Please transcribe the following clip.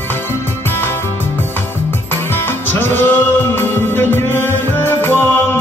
城的月光。